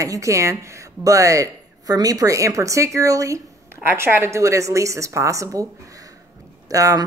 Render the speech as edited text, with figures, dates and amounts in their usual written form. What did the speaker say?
You can, but for me in particularly, I try to do it as least as possible.